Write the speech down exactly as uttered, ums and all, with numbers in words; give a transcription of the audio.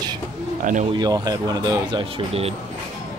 I know we all had one of those. I sure did.